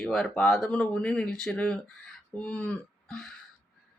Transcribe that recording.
వారి పాదములు ఊని నిలిచెను.